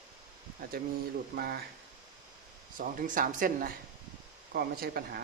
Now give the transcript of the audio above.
อาจจะมีหลุดมา 2-3 เส้นนะ ก็ไม่ใช่ปัญหา